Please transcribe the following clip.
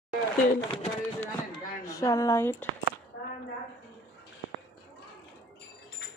তেল, সানলাইট।